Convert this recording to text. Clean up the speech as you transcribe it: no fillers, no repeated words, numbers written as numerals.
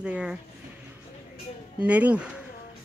They're knitting.